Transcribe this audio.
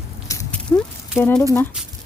เดี๋ยวนะลูกนะ